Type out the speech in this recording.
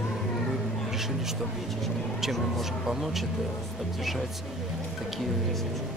Мы решили, что чем мы можем помочь, это поддержать такие.